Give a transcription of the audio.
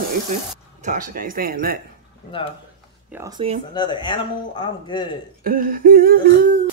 You see? Tasha can't stand that. No. Y'all see him? It's another animal. I'm good.